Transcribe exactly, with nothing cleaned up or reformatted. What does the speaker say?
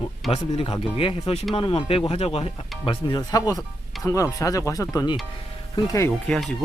말씀드린 가격에 해서 십만 원만 빼고 하자고 하, 말씀드려 사고 상관없이 하자고 하셨더니 흔쾌히 오케이 하시고.